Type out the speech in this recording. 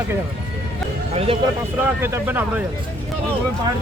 কে যাবে না। রিজার্ভ করে 500 টাকা কে চাপবে না, আপনারা যাবেন।